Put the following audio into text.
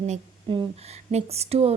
Next.